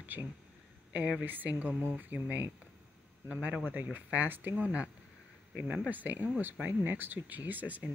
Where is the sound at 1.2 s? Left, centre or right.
Right.